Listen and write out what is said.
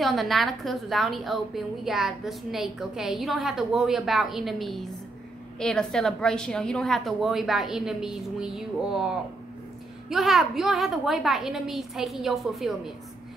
On the Nine of Cups was only open. We got the snake, okay? You don't have to worry about enemies at a celebration, or you don't have to worry about enemies when you are... You don't have to worry about enemies taking your fulfillments.